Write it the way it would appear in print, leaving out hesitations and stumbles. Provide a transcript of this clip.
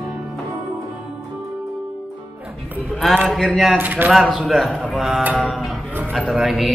Akhirnya kelar sudah apa acara ini.